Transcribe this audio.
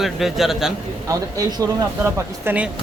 Dress যারা চান, আমাদের এই শোরুমে আপনারা পাকিস্তানি।